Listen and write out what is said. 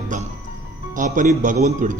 ఆ పని భగవంతుడిది.